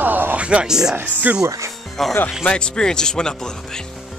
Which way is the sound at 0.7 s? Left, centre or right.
Centre.